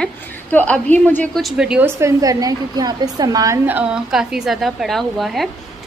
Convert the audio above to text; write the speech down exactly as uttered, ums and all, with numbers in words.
तो अभी मुझे कुछ वीडियोस फिल्म करने हैं क्योंकि यहाँ पे सामान काफ़ी ज़्यादा पड़ा हुआ है।